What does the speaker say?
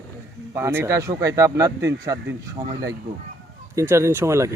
পানিটা শুকাইতে আপনার 3-4 দিন সময় লাগবে। 3-4 দিন সময় লাগে।